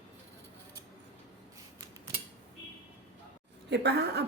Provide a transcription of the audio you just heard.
हे पहा.